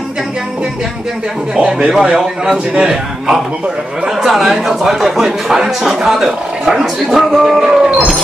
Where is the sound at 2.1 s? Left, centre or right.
Centre.